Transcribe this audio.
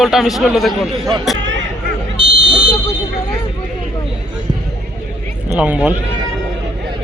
গোলটা মিস করলো দেখুন। Long ball.